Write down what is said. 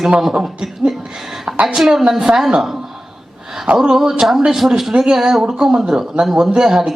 Cinema ಮಾಡ್ಬಿಟ್ಟಿದ್ದೀನಿ. Actually ಅವ್ರು ನನ್ನ fan. ಅವರು ಚಾಮುಂಡೇಶ್ವರಿ ಸ್ಟುಡಿಯೋಗೆ ಹುಡ್ಕೊಂಬಂದರು ನನ್ನ ಒಂದೇ ಹಾಡಿಗೆ.